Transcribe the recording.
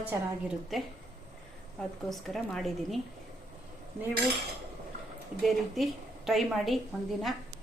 ಚೆನ್ನಾಗಿರುತ್ತೆ, ಅದಕ್ಕೋಸ್ಕರ ಮಾಡಿದ್ದೀನಿ. ನೀವು ಇದೇ ರೀತಿ ಟ್ರೈ ಮಾಡಿ ಒಂದಿನ.